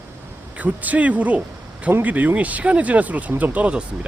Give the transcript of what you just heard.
교체 이후로 경기 내용이 시간이 지날수록 점점 떨어졌습니다.